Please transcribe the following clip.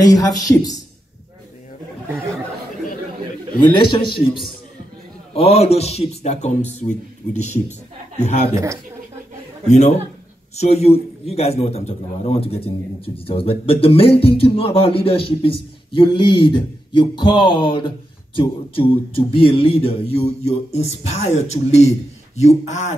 Then you have ships. Relationships, all those ships that comes with the ships, you have them. You know? So you guys know what I'm talking about. I don't want to get into details. But the main thing to know about leadership is you lead. You're called to be a leader. You're inspired to lead. You are.